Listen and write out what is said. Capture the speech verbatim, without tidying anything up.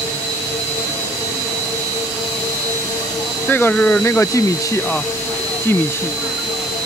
这个是那个计米器啊，计米器。